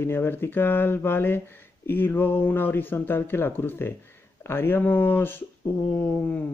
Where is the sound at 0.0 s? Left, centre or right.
Left.